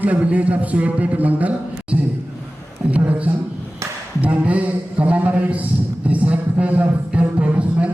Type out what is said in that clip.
Village of Shivapeta Mandal. Introduction. The day commemorates the sacrifice of 10 policemen.